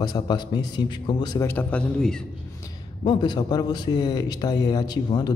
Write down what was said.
Passo a passo bem simples como você vai estar fazendo isso. Bom, pessoal, para você estar aí ativando ou